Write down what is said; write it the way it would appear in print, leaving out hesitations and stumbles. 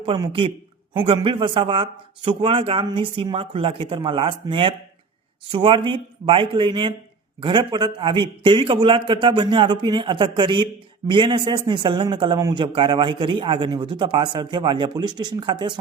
પર મૂકી હું ગંભીર વસાવા સુકવાણા ગામની સીમમાં ખુલ્લા ખેતરમાં લાશને સુવાડવી બાઇક લઈને ઘરે પરત આવી તેવી કબૂલાત કરતા બંને આરોપીને અટક કરી બીએનએસએસની સંલગ્ન કલમો મુજબ કાર્યવાહી કરી આગળની વધુ તપાસ અર્થે વાલિયા પોલીસ સ્ટેશન ખાતે.